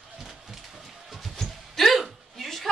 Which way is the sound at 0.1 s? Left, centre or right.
Centre.